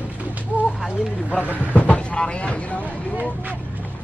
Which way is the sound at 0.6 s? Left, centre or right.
Right.